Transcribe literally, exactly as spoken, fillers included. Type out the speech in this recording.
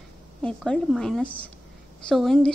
Equal to minus. So in this.